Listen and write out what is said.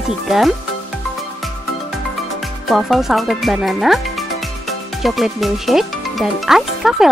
Chicken, waffle salted banana, chocolate milkshake, dan ice cafe.